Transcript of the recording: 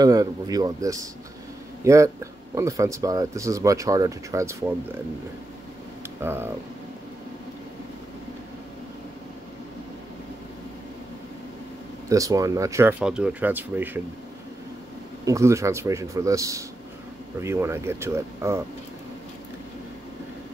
Done a review on this yet. I'm on the fence about it. This is much harder to transform than this one. Not sure if I'll do a transformation, include the transformation for this review when I get to it.